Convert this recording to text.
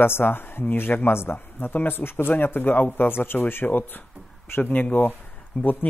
Klasa niż jak Mazda. Natomiast uszkodzenia tego auta zaczęły się od przedniego błotnika.